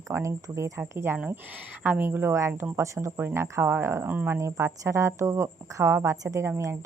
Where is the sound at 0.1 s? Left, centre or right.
Right.